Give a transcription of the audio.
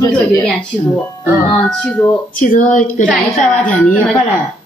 这酒店取走，取走，取走，搁家里转半天，你回来。